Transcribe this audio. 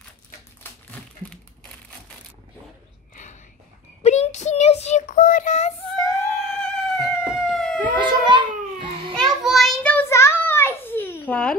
Brinquinhos de coração. Deixa eu ver. Eu vou ainda usar hoje. Claro.